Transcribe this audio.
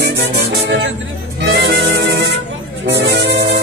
(no speech)